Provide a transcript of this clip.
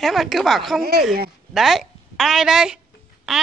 Thế mà cứ bảo không. Đấy, ai đây?